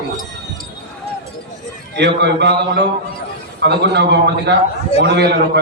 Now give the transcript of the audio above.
ఈ యొక్క విభాగంలో 11వ బహుమతిగా 3000 రూపాయలు.